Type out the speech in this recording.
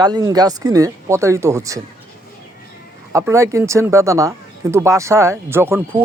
ডালিম গাছ কিনে প্রতারিত হচ্ছেন। আপনারা কিনছেন বেদানা, কিন্তু বাসায় যখন ফুল।